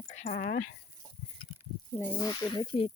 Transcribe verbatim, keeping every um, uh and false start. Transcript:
คะ นี่เป็นวิธี